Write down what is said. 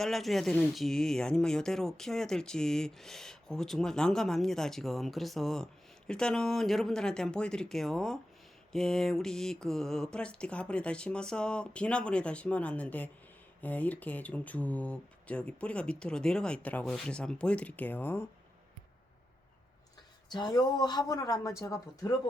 잘라줘야 되는지 아니면 이대로 키워야 될지 정말 난감합니다 지금. 그래서 일단은 여러분들한테 한번 보여드릴게요. 예, 우리 그 플라스틱 화분에다 심어서 빈 화분에다 심어놨는데, 예, 이렇게 지금 쭉 저기 뿌리가 밑으로 내려가 있더라고요. 그래서 한번 보여드릴게요. 자, 요 화분을 한번 제가 들어보.